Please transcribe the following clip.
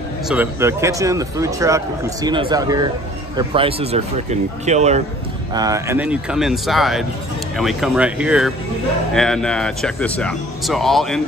So the kitchen, the food truck, the cocina's out here. Their prices are freaking killer. And then you come inside and we come right here and check this out. So all in.